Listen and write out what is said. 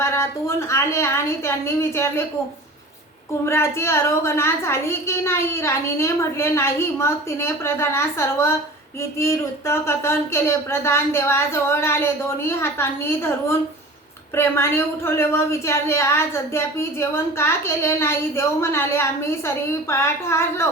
दरबारातून आले आणि त्यांनी विचारले, कुमराची आरोगणा झाली की नाही? राणीने म्हटले, नाही. मग तिने प्रधानास सर्व इतिवृत्त कथन केले. प्रधान देवाजवळ आले. दोन्ही हातांनी धरून प्रेमाने उठवले व विचारले, आज अद्यापि जेवण का केले नाही? देव म्हणाले, आम्ही सरीपाठ हारलो.